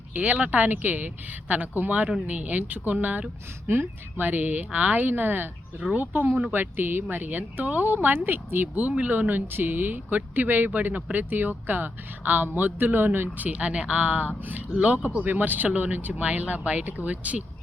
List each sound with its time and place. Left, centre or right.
0.1 s speech: right